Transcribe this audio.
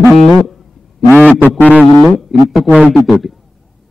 ఇన్ని తక్కువ రోజుల్లో ఇంత క్వాలిటీ తోటి.